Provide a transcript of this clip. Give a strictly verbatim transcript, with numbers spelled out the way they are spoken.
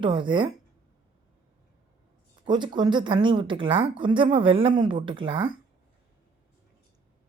அது கொஞ்சம் கொஞ்சம் தண்ணி விட்டுக்கலாம். கொஞ்சமாக வெல்லமும் போட்டுக்கலாம்.